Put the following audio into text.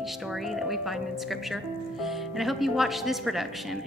Story that we find in Scripture. And I hope you watch this production.